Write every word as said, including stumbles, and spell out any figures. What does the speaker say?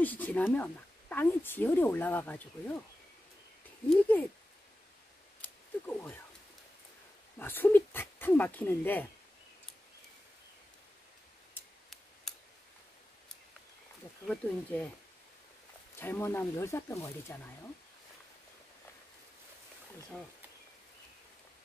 시 지나면 막 땅이 지열이 올라와 가지고요. 되게 뜨거워요. 막 숨이 탁탁 막히는데, 그것도 이제 잘못하면 열사병 걸리잖아요. 그래서.